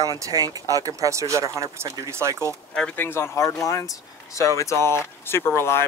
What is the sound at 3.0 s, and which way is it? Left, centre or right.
Speech, left.